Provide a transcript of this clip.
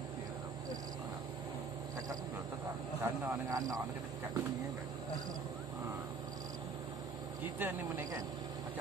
Cakap tu dah terang. Dana dengan anak dekat-dekat ni kan. Ha. Kita ni menaik kan.